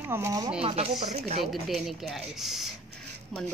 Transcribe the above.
Nih Ngomong-ngomong mataku guys, perih. Gede-gede nih guys.